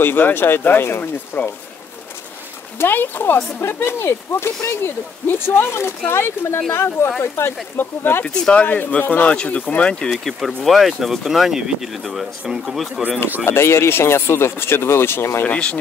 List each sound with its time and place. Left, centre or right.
0.0 s speech: left
2.8 s speech: left
3.6 s speech: left
8.3 s speech: centre
10.2 s speech: centre
13.5 s speech: left
15.4 s speech: left